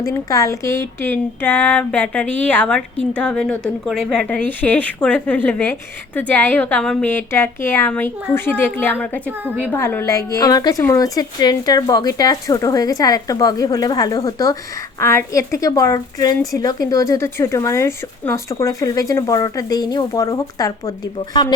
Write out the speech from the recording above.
দিন কালকে এই ট্রেনটা ব্যাটারি আবার কিনতে হবে নতুন করে, ব্যাটারি শেষ করে ফেলবে। তো যাই হোক, আমার মেয়েটাকে আমি খুশি দেখলে আমার কাছে খুবই ভালো লাগে। আমার কাছে মনে হচ্ছে ট্রেনটার বগিটা ছোট হয়ে গেছে, আর একটা বগি হলে ভালো হতো। আর এর থেকে বড় ট্রেন ছিল, কিন্তু ও যেহেতু ছোটো মানুষ নষ্ট করে ফেলবে, এই জন্য বড়টা দেইনি, ও বড় হোক তারপর দিব। সামনে।